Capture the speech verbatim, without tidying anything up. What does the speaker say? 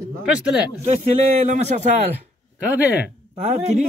བཀྲ ཤིས བདེ ལེགས། བཀྲ ཤིས བདེ ལེགས བླ མ ཕྱག འཚལ། ག ཕེ། ད དེ རིང།